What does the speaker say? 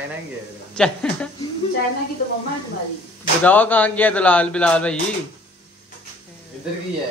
China की तो मम्मा है तुम्हारी। बताओ कहाँ गया दलाल बिलाल भाई? इधर की है।